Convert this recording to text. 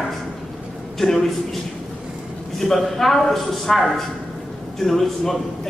Generates history. It's about how a society generates knowledge.